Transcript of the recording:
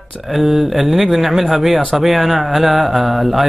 اللي نقدر نعملها بأصابعنا على.